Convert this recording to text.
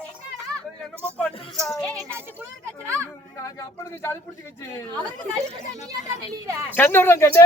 என்னமோ பண்ணுதுக்கா. ஏய், என்னாச்சு? குளிர் காய்ச்சலா? நாங்க அப்பனுக்கு சளி பிடிச்சிக்கிச்சு. அவருக்கு சளி பிடிச்சா நீ ஏன்டா நெளியிற? கண்ணு கண்ணு.